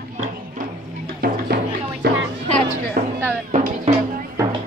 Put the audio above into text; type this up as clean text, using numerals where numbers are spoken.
No, we can't. That's true. That would be true.